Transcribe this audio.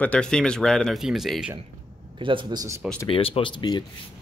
But their theme is red and their theme is Asian. Because that's what this is supposed to be. It was supposed to be.